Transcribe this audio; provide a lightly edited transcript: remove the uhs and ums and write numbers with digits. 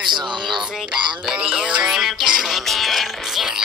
Music, video. I'm a gummy bear.